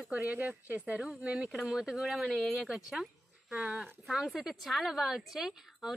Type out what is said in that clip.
Choreograph చేశారు. మేము ఇక్కడ మోతుగూడెం అనే ఏరియాకి వచ్చాం. సాంగ్స్ అయితే చాలా బాగా వచ్చాయి.